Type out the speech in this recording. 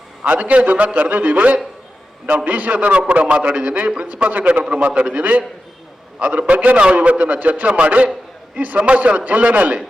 ಅದಕ್ಕೆ ಇದನ್ನ ಕರೆದಿದ್ದೀವಿ. ನಾವು DC ಹತ್ರ ಕೂಡ ಮಾತಾಡಿದ್ದೀನಿ, ಪ್ರಿನ್ಸಿಪಲ್ ಸೆಕ್ರೆಟರಿ ಹತ್ರ ಮಾತಾಡಿದ್ದೀನಿ. ಅದ್ರ ಬಗ್ಗೆ ನಾವು ಇವತ್ತಿನ ಚರ್ಚೆ ಮಾಡಿ ಈ ಸಮಸ್ಯೆ ಜಿಲ್ಲೆನಲ್ಲಿ.